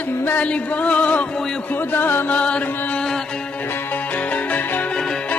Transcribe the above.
Meliko uykudalar mı?